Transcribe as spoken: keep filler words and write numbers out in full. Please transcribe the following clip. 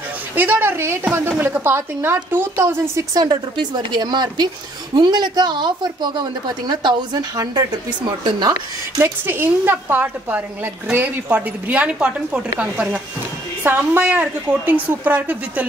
இதோட ரேட் வந்து உங்களுக்கு பார்த்தீங்கன்னா two thousand six hundred rupees வருது எம்ஆர்பி. உங்களுக்கு ஆஃபர் போக வந்து பார்த்தீங்கன்னா thousand hundred rupees மட்டும்தான். நெக்ஸ்ட் இந்த பாட்டு பாருங்களேன், கிரேவி பாட்டு. இது பிரியாணி பாட்டுன்னு போட்டிருக்காங்க பாருங்க. செம்மையா இருக்கு, கோட்டிங் சூப்பரா இருக்கு. வித்.